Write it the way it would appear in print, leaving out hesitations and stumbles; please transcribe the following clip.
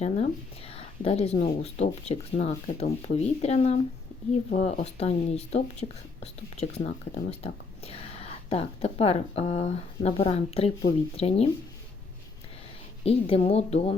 Далі знову стовпчик з накидом, повітряна, і в останній стовпчик стовпчик з накидом. Ось так. Так, тепер набираємо 3 повітряні і йдемо до